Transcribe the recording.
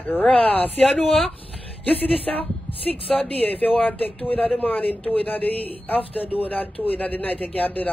Rass, yuh know? Yuh see this, six a day. If yuh want take two inna di morning, two inna di afternoon, and two inna di night, yuh can do that.